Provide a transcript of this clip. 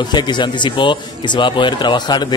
Que se anticipó que se va a poder trabajar.